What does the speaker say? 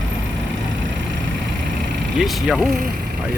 Yes, yahoo!